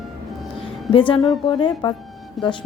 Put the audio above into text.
ভেজানোর পরে 5-10।